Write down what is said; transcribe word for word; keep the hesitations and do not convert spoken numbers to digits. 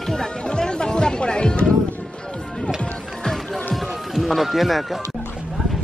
Que no dejen basura por ahí. No, no tiene acá.